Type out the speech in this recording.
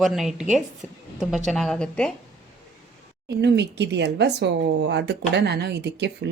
Over ನೈಟ್ಗೆ ತುಂಬ ಚೆನ್ನಾಗಾಗುತ್ತೆ. ಇನ್ನೂ ಮಿಕ್ಕಿದೆಯಲ್ವ, ಸೊ ಅದು ಕೂಡ ನಾನು ಇದಕ್ಕೆ ಫುಲ್.